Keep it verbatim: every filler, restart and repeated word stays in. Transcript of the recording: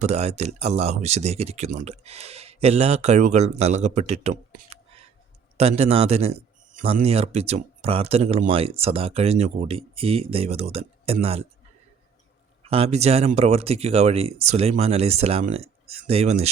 ആയത്തിൽ അള്ളാഹു വിശദീകരിക്കുന്നുണ്ട്. എല്ലാ കഴിവുകൾ നൽകപ്പെട്ടിട്ടും തന്റെ നാഥന് നന്ദി അർപ്പിച്ചും പ്രാർത്ഥനകളുമായി സദാ കഴിഞ്ഞുകൂടി ഈ ദൈവദൂതൻ. എന്നാൽ ആഭിചാരം പ്രവർത്തിക്കുക വഴി സുലൈമാൻ അലൈഹിസ്സലാമിന് ദൈവനിഷേധം.